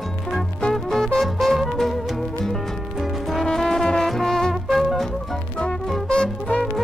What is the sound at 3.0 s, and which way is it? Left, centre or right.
Music, centre.